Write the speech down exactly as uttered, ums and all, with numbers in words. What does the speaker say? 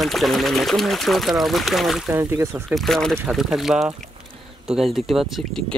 চ্যানেলে নতুন হয়েছে তারা অবশ্যই আমাদের চ্যানেলটিকে সাবস্ক্রাইব করে আমাদের সাথে থাকবা। তো গাইস দেখতে পাচ্ছি একটি।